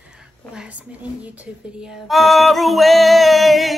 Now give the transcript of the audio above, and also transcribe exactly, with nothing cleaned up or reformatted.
Last minute YouTube video. Far away.